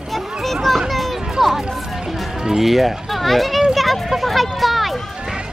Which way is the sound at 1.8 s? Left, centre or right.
Centre.